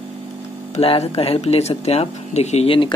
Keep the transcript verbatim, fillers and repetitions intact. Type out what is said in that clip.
Plier का help ले सकते हैं आप। देखिए ये निकल।